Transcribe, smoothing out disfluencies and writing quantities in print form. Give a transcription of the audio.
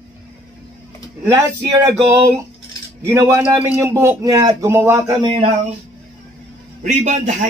Last year ago, ginawa namin yung buhok niya at gumawa kami ng rebond.